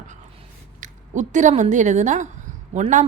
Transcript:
உத்திரம் வந்து என்னதுன்னா 1ஆம்.